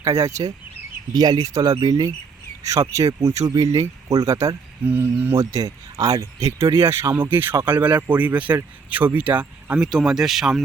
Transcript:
দেখা যাচ্ছে 42 তলা বিল্ডিং, সবচেয়ে উঁচু বিল্ডিং কলকাতার মধ্যে। আর ভিক্টোরিয়া সামগ্রিক সকালবেলার পরিবেশের ছবিটা আমি তোমাদের সামনে।